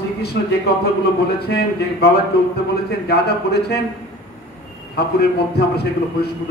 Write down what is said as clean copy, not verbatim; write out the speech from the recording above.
শ্রীকৃষ্ণ যে কথাগুলো বলেছেন, যে বাবা চলতে বলেছেন, যা যা করেছেন, ঠাকুরের মধ্যে আমরা সেগুলো পরিস্ফুট।